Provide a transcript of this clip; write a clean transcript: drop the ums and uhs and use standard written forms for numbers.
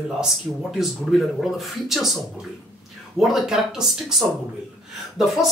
Will ask you what is goodwill and what are the features of goodwill, what are the characteristics of goodwill. The first